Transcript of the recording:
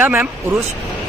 Ma'am Urs.